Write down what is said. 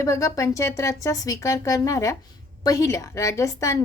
बघा, पंचायत राजचा स्वीकार करणाऱ्या पहिल्या राजस्थान.